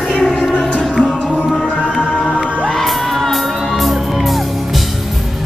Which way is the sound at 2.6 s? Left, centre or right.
Centre.